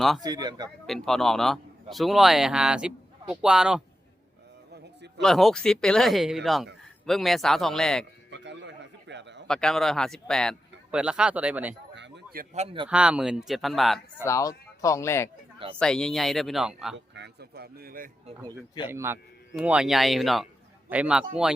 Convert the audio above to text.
เนาะ 4 เดือนครับ เป็นพอนอกเนาะสูง150กว่าๆเนาะ 160 160ไปเลยพี่น้องเบิ่งแม่สาวทองแรก ประกัน158เอา ประกัน158เปิดราคาตัวใดบ่เนี่ย 57,000ครับ 57,000 บาท สาวทองแรก ครับ ใส่ใหญ่ๆเด้อพี่น้องอ่ะ กกหางสัมฟามือเลยโอ้โหเชียง ไปหมักงัวใหญ่พี่น้องไปหมักงัว